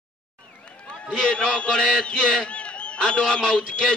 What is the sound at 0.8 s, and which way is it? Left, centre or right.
A man's voice, left.